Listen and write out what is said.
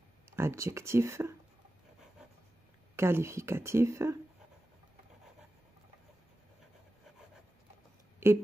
Adjectif qualificatif.